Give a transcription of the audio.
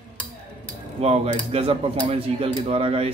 वाह गाइस, गजब performance eagle के द्वारा गाइस।